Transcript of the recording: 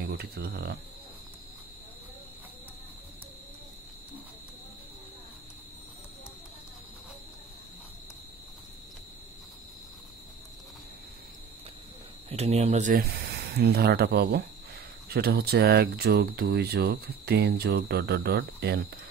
গঠিত ধারা। এটা নিয়ে আমরা যে ধারাটা পাবো সেটা হচ্ছে 1 যোগ 2 যোগ 3 যোগ dot dot dot N.